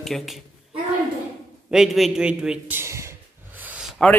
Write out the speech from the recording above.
Okay, wait wait wait wait. അവിടെ.